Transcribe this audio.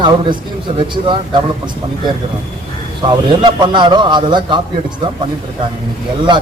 அவருடைய ஸ்கீம்ஸை வச்சு தான் டெவலப்மெண்ட்ஸ் பண்ணிட்டே இருக்கிறாங்க. ஸோ அவர் என்ன பண்ணாரோ அதை தான் காப்பி அடிச்சு தான் பண்ணிட்டு இருக்காங்க. இன்னைக்கு எல்லா.